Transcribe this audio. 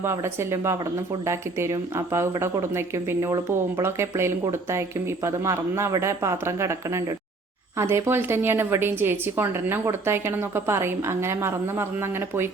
അവിടെ ചെല്ലുമ്പോൾ അവിടെ നിന്ന് ഫുഡാക്കി തരും. അപ്പോൾ അത് ഇവിടെ കൊടുന്നേക്കും. പിന്നെ ഓള് പോകുമ്പോഴൊക്കെ എപ്പോഴേലും കൊടുത്തയക്കും. ഇപ്പം അത് മറന്ന് അവിടെ പാത്രം കിടക്കണുണ്ട്. അതേപോലെ തന്നെയാണ് ഇവിടെയും ചേച്ചി കൊണ്ടുവരണം കൊടുത്തയക്കണം എന്നൊക്കെ പറയും. അങ്ങനെ മറന്ന് മറന്ന് അങ്ങനെ പോയി.